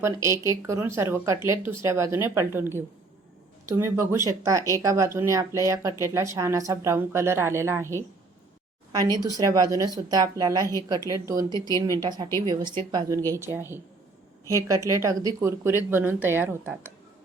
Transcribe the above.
आपण एक एक करून सर्व कटलेट दुसऱ्या बाजूने पलटून घेऊ. तुम्ही बघू शकता, एका बाजूने आपल्या या कटलेटला छान असा ब्राऊन कलर आलेला आहे आणि दुसऱ्या बाजूने सुद्धा आपल्याला हे कटलेट 2 ते 3 मिनिटासाठी व्यवस्थित भाजून घ्यायचे आहे. हे कटलेट अगदी कुरकुरीत बनून तयार होतात.